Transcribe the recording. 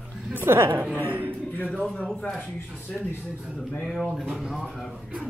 You know, the old fashioned used to send these things to the mail, and they went off.